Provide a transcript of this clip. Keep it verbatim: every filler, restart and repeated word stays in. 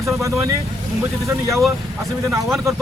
बांधवांनी मुंबईच्या दिशेने यावं असं मी त्यांना आवाहन करतो.